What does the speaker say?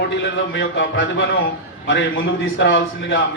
పోటీలలో మీ యొక్క ప్రతిభను మరి ముందుకు తీసుకురావాల్సిందిగా.